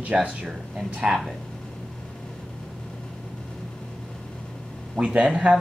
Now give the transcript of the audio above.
Gesture and tap it. We then have